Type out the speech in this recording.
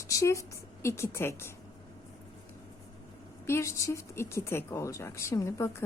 Çift, iki tek. Bir çift, iki tek olacak. Şimdi bakın.